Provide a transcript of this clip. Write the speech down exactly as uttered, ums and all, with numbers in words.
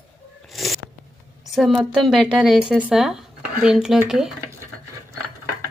So మొత్తం better వేసేసా దీంట్లోకి.